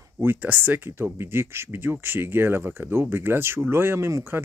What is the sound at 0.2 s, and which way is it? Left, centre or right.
Speech, right.